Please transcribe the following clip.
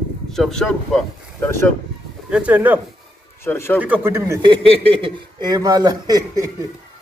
Shabsharu fa, sharsharu. Ya ce nan. Sharsharu. Duka kuɗin ne. Eh, malam.